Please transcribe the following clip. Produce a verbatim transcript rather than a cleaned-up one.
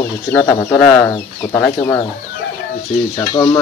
Chứ nó tao mà tôi là của tao lấy cho mà. Chỉ chả có.